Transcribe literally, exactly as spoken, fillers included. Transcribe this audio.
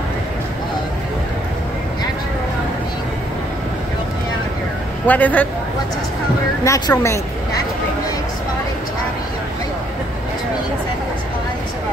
Uh, natural mink. Help me out here. What is it? What's his color? Natural mink. Natural mink, spotted tabby, and white, which means that his eyes are.